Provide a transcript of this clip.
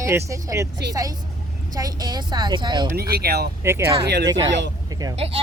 S S ใช้ S อ่ะใช้ อันนี้ XL XL ใช่ XL หรือตัวเดียว XL XL.